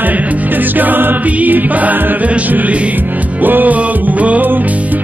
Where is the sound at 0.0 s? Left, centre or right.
Right.